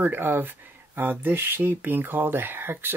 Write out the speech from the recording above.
Of this shape being called a